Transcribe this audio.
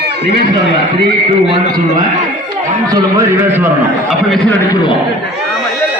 Reverse வருவேன். 3 2 1 சொல்லுவேன். 1 சொல்லும்போது ரிவர்ஸ் வரணும். அப்ப விசில் அடிச்சிருவோம்.